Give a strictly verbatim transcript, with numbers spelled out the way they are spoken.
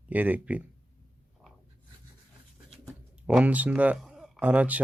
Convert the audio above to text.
Yedek pil. Onun dışında araç.